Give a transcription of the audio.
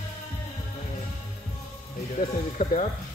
Designated Caberg.